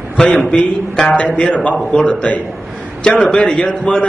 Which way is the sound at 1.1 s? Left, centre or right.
Left.